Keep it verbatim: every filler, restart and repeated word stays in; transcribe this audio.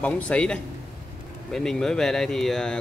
Bóng sấy đây. Bên mình mới về đây thì.